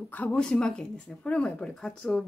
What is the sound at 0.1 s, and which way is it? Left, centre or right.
Speech, left.